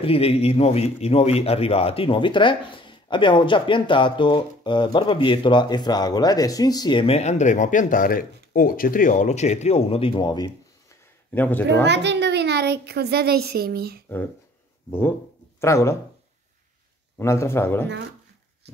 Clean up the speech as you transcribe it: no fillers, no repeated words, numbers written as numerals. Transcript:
Aprire i nuovi arrivati, i nuovi tre. Abbiamo già piantato barbabietola e fragola e adesso insieme andremo a piantare o cetriolo, cetri o uno dei nuovi. Vediamo cosa hai trovato. Provate a indovinare cos'è dai semi. Boh. Fragola? Un'altra fragola? No.